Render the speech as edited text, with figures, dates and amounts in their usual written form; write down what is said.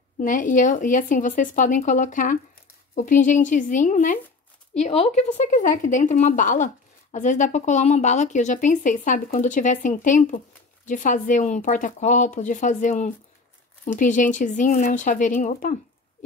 Né? E assim, vocês podem colocar o pingentezinho, né? Ou o que você quiser aqui dentro, uma bala. Às vezes dá pra colar uma bala aqui, eu já pensei, sabe? Quando eu tiver sem tempo de fazer um porta-copo, de fazer um pingentezinho, né? Um chaveirinho, opa!